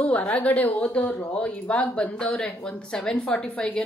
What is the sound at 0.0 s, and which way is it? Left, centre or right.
Speech, left.